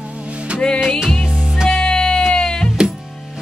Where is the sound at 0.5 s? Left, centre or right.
Centre.